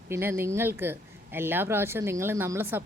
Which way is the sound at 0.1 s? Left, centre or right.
Centre.